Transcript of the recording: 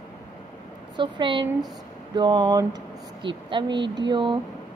So friends, don't skip the video.